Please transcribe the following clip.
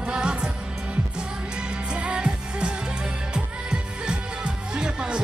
시계방을.